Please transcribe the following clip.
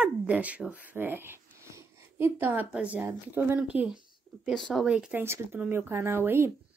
Chofer. Então, rapaziada, eu tô vendo que o pessoal aí que tá inscrito no meu canal aí.